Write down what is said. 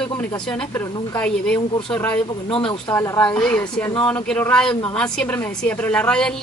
Comunicaciones, pero nunca llevé un curso de radio porque no me gustaba la radio. Y yo decía, no, no quiero radio. Mi mamá siempre me decía, pero la radio es